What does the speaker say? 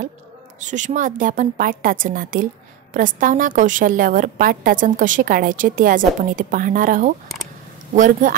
सुषमा अध्यापन पाठ टाचनातील प्रस्तावना कौशल्यावर पाठ टाचन कसे काढायचे ते आज आपण इथे पाहणार आहोत. वर्ग.